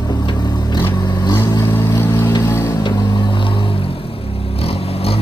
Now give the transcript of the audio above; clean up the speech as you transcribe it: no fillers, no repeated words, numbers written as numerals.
(no speech)